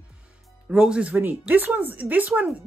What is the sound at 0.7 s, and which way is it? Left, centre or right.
Speech, centre.